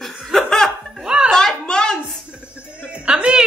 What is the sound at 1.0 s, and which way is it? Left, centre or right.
Music, centre.